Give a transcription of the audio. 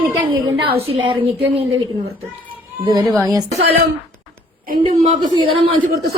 എനിക്ക് അംഗീകരിക്കേണ്ട ആവശ്യമില്ല. ഇറങ്ങിക്കോ നീ എന്റെ വീട്ടിൽ നിന്ന് പുറത്ത്. ഇതുവരെ വാങ്ങിയ സ്ഥലം എന്റെ ഉമ്മാക്ക് സ്വീകരണം വാങ്ങിച്ചു കൊടുത്ത.